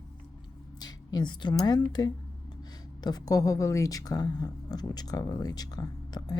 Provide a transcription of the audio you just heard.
Інструменти, то в кого величка, ручка величка, то.